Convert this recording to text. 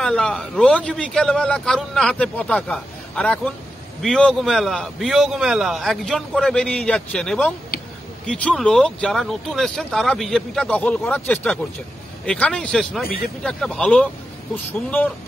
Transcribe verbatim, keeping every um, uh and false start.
মেলা, রোজ বিকেলবেলা কারুর না হাতে পতাকা, আর এখন বিয়োগ মেলা, বিয়োগ মেলা, একজন করে বেরিয়ে যাচ্ছেন। এবং কিছু লোক যারা নতুন এসছেন তারা বিজেপিটা দখল করার চেষ্টা করছেন। এখানেই শেষ নয়, বিজেপিটা একটা ভালো খুব সুন্দর।